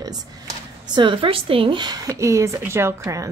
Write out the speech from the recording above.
So the first thing is gel crayons.